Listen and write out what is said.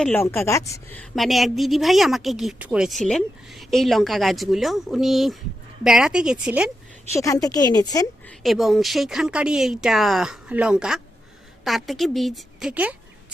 লঙ্কা গাছ, মানে এক দিদিভাই আমাকে গিফট করেছিলেন এই লঙ্কা গাছগুলো। উনি বেড়াতে গেছিলেন, সেখান থেকে এনেছেন এবং সেইখানকারই এইটা লঙ্কা, তার থেকে বীজ থেকে।